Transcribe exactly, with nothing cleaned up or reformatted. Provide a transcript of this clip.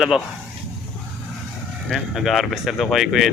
Kalabaw. Ayan, nag-harvester daw kay Kuya.